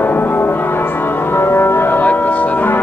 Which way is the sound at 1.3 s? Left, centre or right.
Left.